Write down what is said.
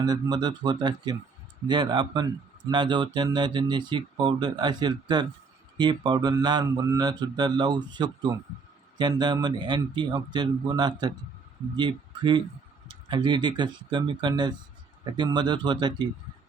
मदत होत असते. जर आपण नाजवळ चंदनाचे नैसर्गिक पावडर असेल तर हे पावडर लहान मुलांनासुद्धा लावू शकतो. चंदनामध्ये अँटीऑक्सिडंट गुण असतात, जे फ्री रेडिकल्स कमी करण्यासाठी मदत होत असते.